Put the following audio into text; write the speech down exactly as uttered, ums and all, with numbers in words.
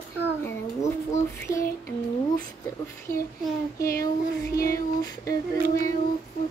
And a woof woof here, and a woof woof here, here a woof, here a woof, everywhere woof woof.